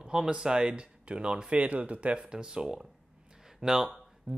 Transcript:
homicide to non-fatal to theft and so on. Now,